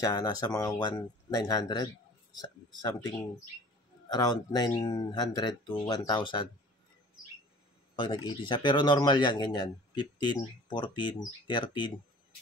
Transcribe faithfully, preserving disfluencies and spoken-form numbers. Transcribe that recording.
Siya, nasa mga one nine hundred, something around nine hundred to one thousand pag nag eighteen siya. Pero normal yan, ganyan. fifteen, fourteen, thirteen.